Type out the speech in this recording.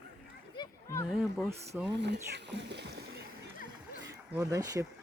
Небо, сонечко. Вода ще.